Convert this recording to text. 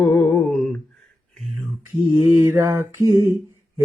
লুকিয়ে রাখি।